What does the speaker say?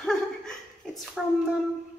It's from